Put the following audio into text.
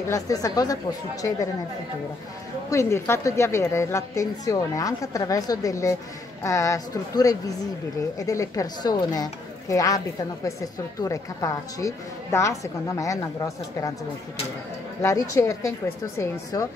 La stessa cosa può succedere nel futuro. Quindi il fatto di avere l'attenzione anche attraverso delle strutture visibili e delle persone che abitano queste strutture capaci dà, secondo me, una grossa speranza del futuro. La ricerca in questo senso.